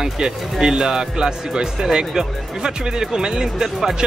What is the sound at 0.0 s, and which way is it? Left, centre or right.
Speech, centre.